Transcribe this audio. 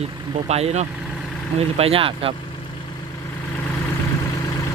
บ่ไปเนาะ มันก็สิไปยากครับ